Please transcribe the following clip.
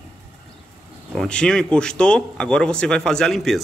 Prontinho, encostou. Agora você vai fazer a limpeza.